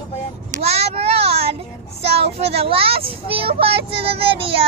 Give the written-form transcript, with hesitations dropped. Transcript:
Blabber on. So for the last few parts of the video,